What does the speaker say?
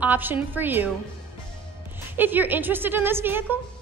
Option for you. If you're interested in this vehicle,